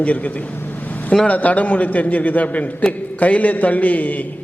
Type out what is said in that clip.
தெரிஞ்சிருக்குது. என்னடா தடமுடி தெரிஞ்சிருக்குது அப்படின்ட்டு கையிலே தள்ளி.